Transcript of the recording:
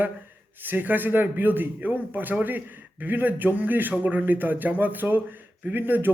শেখ হাসিনার বিরোধী এবং পাশাপাশি বিভিন্ন জঙ্গি সংগঠন নেতা, জামাত সহ বিভিন্ন।